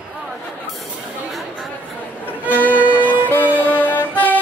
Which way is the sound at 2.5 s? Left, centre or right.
Left.